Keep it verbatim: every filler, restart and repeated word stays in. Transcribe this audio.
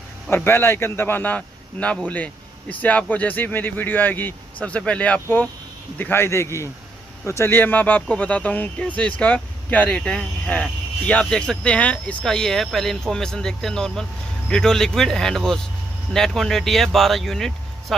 और bell icon दबाना ना भूलें। इससे आपको जैसे ही मेरी वीडियो आएगी सबसे पहले आपको दिखाई देगी। तो चलिए मैं अब आपको बताता हूँ कैसे इसका क्या रेट है, है। ये आप देख सकते हैं, इसका ये है, पहले इन्फॉर्मेशन देखते हैं। Normal Dettol liquid hand wash, net quantity है बारह यूनिट।